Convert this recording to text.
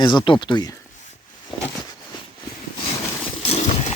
Не затоптуй.